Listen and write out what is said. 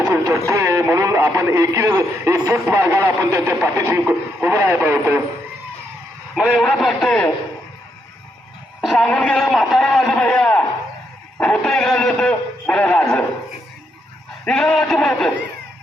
झटतोय म्हणून आपण एकजूट मार्गाला आपण त्यांच्या पाठीशी उभं राहायला पाहिजे होतं. मला एवढंच वाटतंय, सांगून गेलं म्हातारा माझं भैया होतं इंग्रज होतं बरं राज इंग्रज राज्य होतं.